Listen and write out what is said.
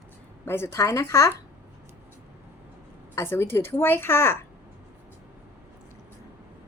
ใบสุดท้ายนะคะ อัศวินถือถ้วยค่ะ